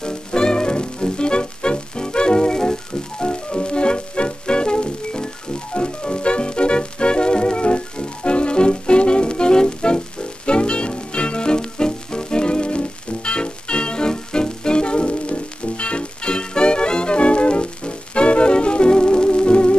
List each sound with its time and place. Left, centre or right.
0.0 s music: left